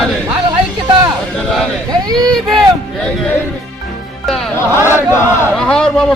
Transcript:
మానవ ఐక్యత. జై భీమ్. జోహార్ బాబా.